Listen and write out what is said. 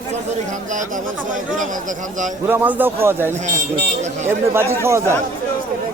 চচ্চড়ি খান যায়, তারপর গুড়া মাছ খান যায়। গুড়া মাছ দাও খাওয়া যায় না, এমনি বাজি খাওয়া যায়।